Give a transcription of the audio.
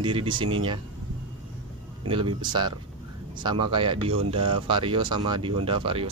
Sendiri di sininya. Ini lebih besar. Sama kayak di Honda Vario sama di Honda Vario.